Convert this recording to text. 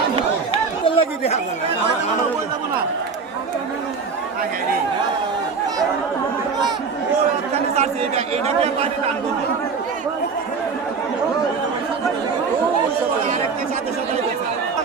এটা।